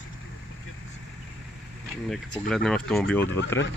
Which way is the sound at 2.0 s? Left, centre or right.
Centre.